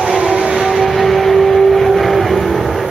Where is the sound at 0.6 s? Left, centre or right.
Centre.